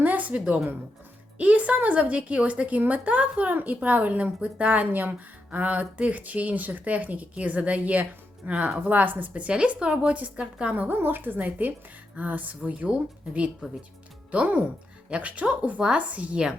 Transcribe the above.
Несвідомому. І саме завдяки ось таким метафорам і правильним питанням тих чи інших технік, які задає власне спеціаліст по роботі з картками, ви можете знайти свою відповідь. Тому, якщо у вас є